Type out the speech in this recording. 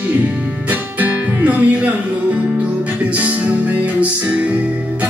Não me enganou, tô pensando em você.